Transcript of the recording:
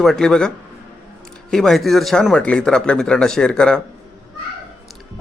वाटली बघा. ही माहिती जर छान वाटली तर आपल्या मित्रांना शेअर करा.